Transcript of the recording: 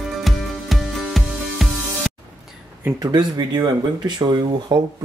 In today's video, I'm going to show you how to